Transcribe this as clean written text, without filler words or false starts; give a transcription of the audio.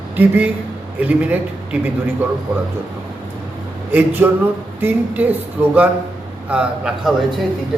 TB eliminate, TB দূরীকরণ করার জন্য। এর জন্য তিনটে স্লোগান রাখা হয়েছে। তিনটে।